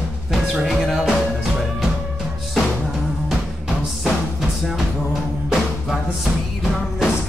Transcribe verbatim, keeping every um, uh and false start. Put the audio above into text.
Thanks for hanging out on this Friday night. So now I'll set the tempo by the speed on this.